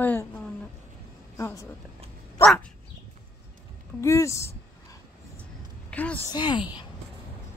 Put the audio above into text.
No, no, no. Goose. Gotta say.